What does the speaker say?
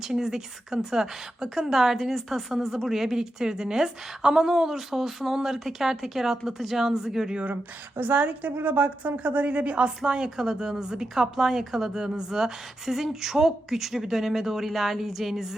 İçinizdeki sıkıntı. Bakın derdiniz, tasanızı buraya biriktirdiniz. Ama ne olursa olsun onları teker teker atlatacağınızı görüyorum. Özellikle burada baktığım kadarıyla bir aslan yakaladığınızı, bir kaplan yakaladığınızı, sizin çok güçlü bir döneme doğru ilerleyeceğinizi.